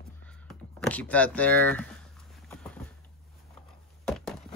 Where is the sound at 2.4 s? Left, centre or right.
Centre.